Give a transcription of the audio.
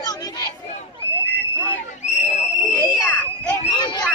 Escucha.